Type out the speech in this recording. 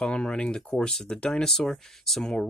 While I'm running the course of the dinosaur, some more.